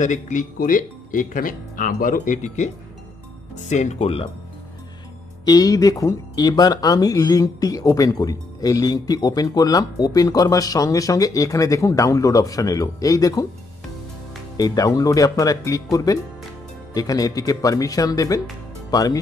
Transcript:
Click করে এখানে আবারও এটিকে সেন্ড করলাম। এই দেখুন, এবার আমি লিঙ্কটি ওপেন করি। এই লিঙ্কটি ওপেন করলাম। ওপেন করবার সঙ্গে সঙ্গে এখানে দেখুন ডাউনলোড অপশান এলো। এই দেখুন, এই ডাউনলোডে আপনারা ক্লিক করবেন। এখানে এটিকে পারমিশন দেবেন।